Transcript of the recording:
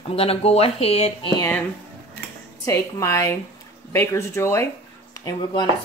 I'm gonna go ahead and take my Baker's Joy and we're gonna